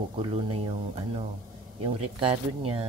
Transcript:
Kumukulo na yung ano, yung rekado niya.